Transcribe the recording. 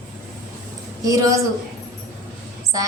ఈరోజు.